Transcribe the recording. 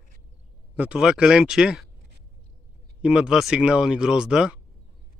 На това калемче има два сигнални грозда.